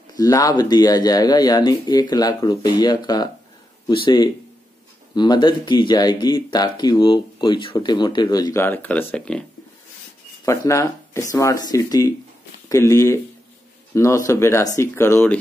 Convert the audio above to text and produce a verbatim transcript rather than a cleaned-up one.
लाभ दिया जाएगा, यानी एक लाख रुपया का उसे मदद की जाएगी ताकि वो कोई छोटे मोटे रोजगार कर सकें। पटना स्मार्ट सिटी के लिए नौ सौ बेरासी करोड़।